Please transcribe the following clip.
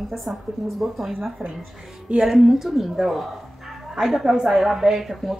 Porque tem os botões na frente. E ela é muito linda, ó. Aí dá pra usar ela aberta com